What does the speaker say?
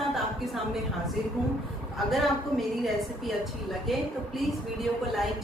आपके सामने हाजिर हूँ। अगर आपको मेरी रेसिपी अच्छी लगे तो प्लीज़ वीडियो को लाइक।